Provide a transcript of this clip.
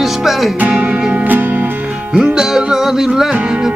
Spain. There's nothing left.